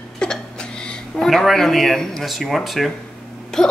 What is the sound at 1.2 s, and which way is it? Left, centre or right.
A woman's voice, centre.